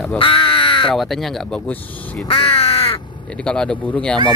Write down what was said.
Nggak bagus, perawatannya nggak bagus gitu. Jadi kalau ada burung yang mau